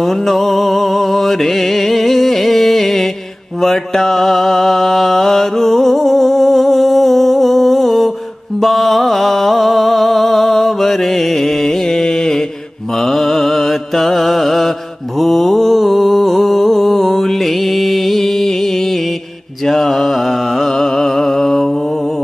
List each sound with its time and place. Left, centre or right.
0.0 s mantra: centre
8.5 s music: centre
13.0 s mantra: centre
19.6 s music: centre